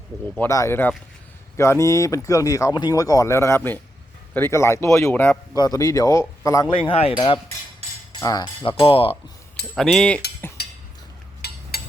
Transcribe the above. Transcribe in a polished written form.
โอ้โหพอได้เลยนะครับ ก็อันนี้เป็นเครื่องที่เขาเอามาทิ้งไว้ก่อนแล้วนะครับนี่ ตอนนี้ก็หลายตัวอยู่นะครับ ก็ตอนนี้เดี๋ยวกำลังเร่งให้นะครับ แล้วก็ อันนี้